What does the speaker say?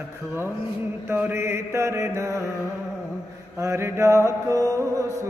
রাখো অন্তরে তার নাম আর ডাকো।